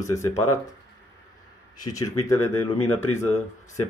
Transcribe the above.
Separat și circuitele de lumină priză separat.